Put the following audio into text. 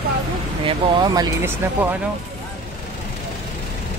Ayan po, oh, malinis na po, ano.